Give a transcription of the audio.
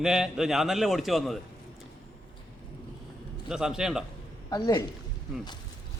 പിന്നെ ഇത് ഞാൻ തന്നെ ഓടിച്ചു വന്നത്. എന്താ സംശയമുണ്ടോ? അല്ലേ? ഉം.